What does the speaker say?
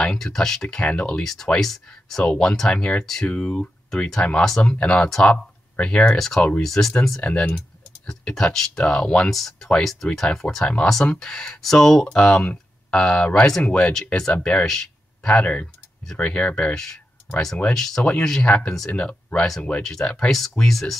To touch the candle at least twice. So one time here, 2, 3 time, awesome. And on the top right here, it's called resistance, and then it touched once, twice, three time, four time, awesome. So rising wedge is a bearish pattern. Is right here, bearish rising wedge. So what usually happens in the rising wedge is that price squeezes.